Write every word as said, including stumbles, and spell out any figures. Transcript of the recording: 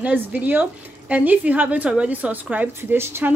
Next video. And if you haven't already subscribed to this channel,